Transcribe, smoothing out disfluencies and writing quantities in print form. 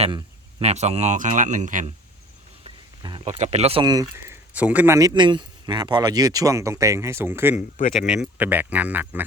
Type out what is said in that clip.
ผ่นแหนบสองงอข้างละ1แผ่น นะฮะรถก็เป็นรถทรงสูงขึ้นมานิดนึงนะฮะเพราะเรายืดช่วงตรงเตงให้สูงขึ้น เพื่อจะเน้นไปแบกงานหนักนะ